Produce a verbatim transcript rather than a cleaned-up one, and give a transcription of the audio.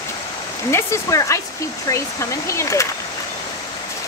And this is where ice cube trays come in handy.